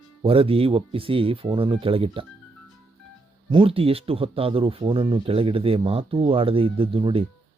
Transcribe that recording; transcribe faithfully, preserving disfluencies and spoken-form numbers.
ವರದಿ ಒಪ್ಪಿಸಿ ಫೋನನ್ನು ಕೆಳಗಿಟ್ಟ. ಮೂರ್ತಿ ಎಷ್ಟು ಹೊತ್ತಾದರೂ ಫೋನನ್ನು ಕೆಳಗಿಡದೆ ಮಾತೂ ಆಡದೆ ಇದ್ದದ್ದು ನೋಡಿ.